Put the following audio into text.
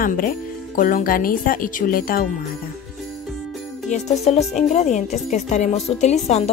Fiambre con longaniza y chuleta ahumada. Y estos son los ingredientes que estaremos utilizando.